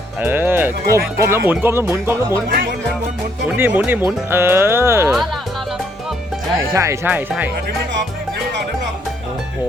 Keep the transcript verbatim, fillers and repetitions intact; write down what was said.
เออ ก้มก้มแล้วหมุนก้มแล้วหมุนก้มแล้วหมุน หมุนหมุนหมุนหมุน หมุนนี่หมุนนี่หมุน เออ เราเราเราต้องก้ม ใช่ใช่ใช่ใช่ ดึงมันออกดึงมันออกดึงมันออก โอ้โห